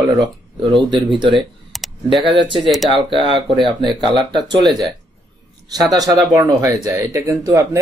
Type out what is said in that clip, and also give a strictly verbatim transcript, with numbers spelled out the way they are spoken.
রৌদের ভিতরে দেখা যাচ্ছে যে এটা হালকা করে আপনার কালারটা চলে যায়, সাদা সাদা বর্ণ হয়ে যায়। এটা কিন্তু আপনি।